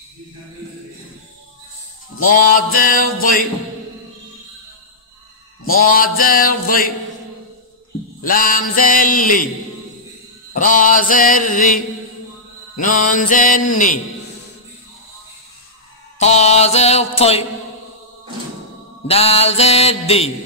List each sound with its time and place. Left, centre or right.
2.1 s music: left
5.9 s music: left
8.2 s music: left
10.5 s music: left
16.2 s mantra: centre
19.0 s mantra: centre